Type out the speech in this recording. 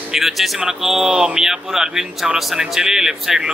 ఇది వచ్చేసి మనకు మియాపూర్ అల్విన్ చౌరస్తా నుంచి లెఫ్ట్ సైడ్లో.